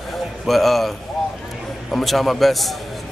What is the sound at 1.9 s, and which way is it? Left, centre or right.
Speech, centre.